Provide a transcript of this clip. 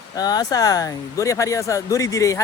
असा दोरी फारी असा दोरी दिरे.